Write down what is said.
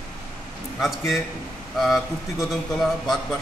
আজকে কুর্তি কদমতলা, বাগবাসা।